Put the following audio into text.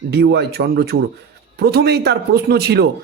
Dy Chandrachur. প্রথমেই তার প্রশ্ন ছিল,